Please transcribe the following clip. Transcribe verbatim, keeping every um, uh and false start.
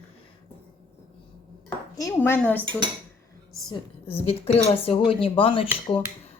І у мене ось тут відкрила сьогодні баночку.